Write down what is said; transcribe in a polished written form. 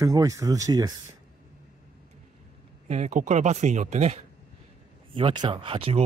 すごい涼しいです。ここからバスに乗ってね、岩木山8合。